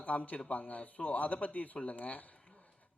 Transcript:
காமிச்சிருப்பாங்க. ஸோ அதை பற்றி சொல்லுங்கள்.